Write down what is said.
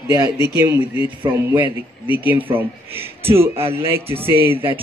They came with it from where they came from. Two, I'd like to say that.